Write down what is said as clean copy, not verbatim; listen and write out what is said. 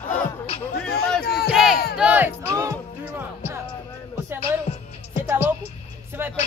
3, 2, 1. Você é loiro? Você tá louco? Você vai perder.